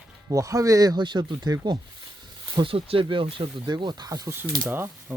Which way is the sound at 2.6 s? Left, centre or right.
Right.